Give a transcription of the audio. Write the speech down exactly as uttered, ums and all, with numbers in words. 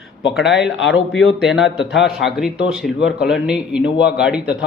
પકડાયેલ આરોપીઓ તેના તથા સાગરીતો સિલ્વર કલરની ઇનોવા ગાડી તથા.